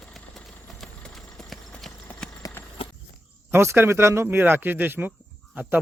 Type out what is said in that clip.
नमस्कार मित्रांनो, मी राकेश देशमुख. आत्ता.